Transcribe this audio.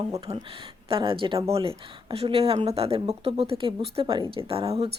সংগঠন, তারা যেটা বলে, আসলে আমরা তাদের বক্তব্য থেকে বুঝতে পারি যে তারা হচ্ছে।